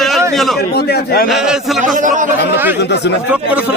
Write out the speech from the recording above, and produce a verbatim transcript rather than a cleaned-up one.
এই, কি হলো? এই, এই ছেলেটা স্ট্রোক করেছে। স্ট্রোক করেছে।